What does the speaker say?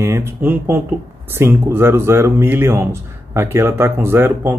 1.500 miliohms. Aqui ela está com 0.